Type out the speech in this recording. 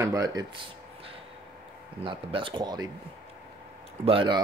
But it's not the best quality. But